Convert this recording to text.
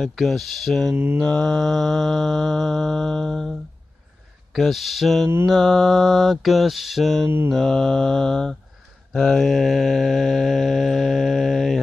Krishna, Krishna, Krishna, Hare.